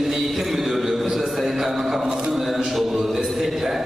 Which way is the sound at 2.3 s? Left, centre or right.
Centre.